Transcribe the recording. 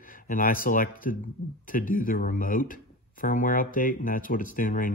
And I selected to do the remote firmware update, and that's what it's doing right